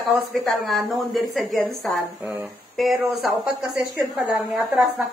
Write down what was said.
Ka hospital nga known diri sa GenSan. Pero sa upat ka session pa lang, atras na.